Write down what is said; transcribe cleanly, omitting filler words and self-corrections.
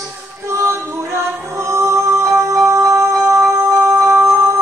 Τον ουρανό.